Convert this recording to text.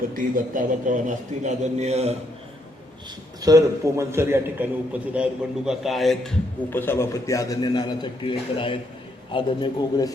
पती दत्ताबा चव्हाण असतील, आदरणीय सर पोमन सर या ठिकाणी उपस्थित आहेत, बंडू काका आहेत, उपसभापती आदरणीय नानासाहेब टिळेकर आहेत, आदरणीय घोगरे.